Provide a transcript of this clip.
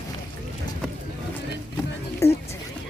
Evet.